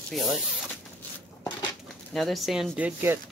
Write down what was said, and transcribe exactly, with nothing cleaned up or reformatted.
Feel it. Now this end did get